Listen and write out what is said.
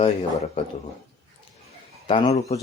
বারাকাতুহু। তানোর।